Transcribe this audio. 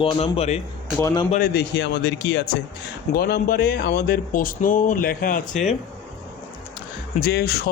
গ নাম্বারে দেখি আমাদের কি আছে। গ নাম্বারে আমাদের প্রশ্ন লেখা আছে যে।